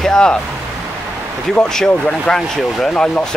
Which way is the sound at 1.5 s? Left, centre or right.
Centre.